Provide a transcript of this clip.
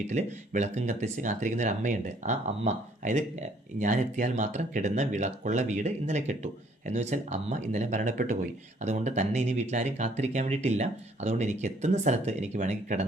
വീട്ടിൽ വിളക്കും കത്തിച്ച് കാത്തിരിക്കുന്ന ഒരു അമ്മയുണ്ട്. ആ അമ്മ, അതായത് ഞാൻ എത്തിയാൽ മാത്രം കെടുന്ന വിളക്കുള്ള വീട് ഇന്നലെ കെട്ടു എന്ന് വെച്ചാൽ അമ്മ ഇന്നലെ മരണപ്പെട്ടു പോയി. അതുകൊണ്ട് തന്നെ ഇനി വീട്ടിലാരും കാത്തിരിക്കാൻ വേണ്ടിയിട്ടില്ല. അതുകൊണ്ട് എനിക്ക് എത്തുന്ന സ്ഥലത്ത് എനിക്ക് വേണമെങ്കിൽ കിടന്ന്.